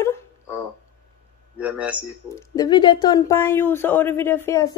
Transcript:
Oh. Yeah, me I see food. The video turn pan you, so all the video face.